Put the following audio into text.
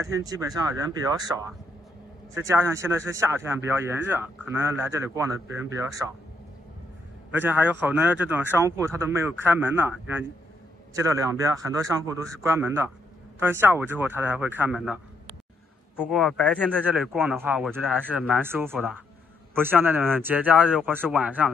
白天基本上人比较少啊，再加上现在是夏天，比较炎热，可能来这里逛的人比较少。而且还有好多这种商户，它都没有开门呢。你看，街道两边很多商户都是关门的，到下午之后它才会开门的。不过白天在这里逛的话，我觉得还是蛮舒服的，不像那种节假日或是晚上。